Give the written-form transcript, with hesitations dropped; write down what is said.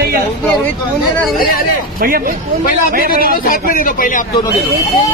अरे अरे भैया, पहले आप दे दो, दोनों साथ में दे दो, पहले आप दोनों दे दो।